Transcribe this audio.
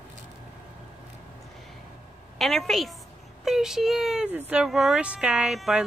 And her face. There she is. It's Aurora Sky by